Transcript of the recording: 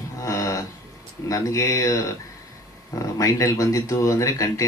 ನನಗೆ ಮೈಂಡಲ್ಲಿ ಬಂದಿದ್ದು ಅಂದರೆ ಕಂಟೆಂಟ್.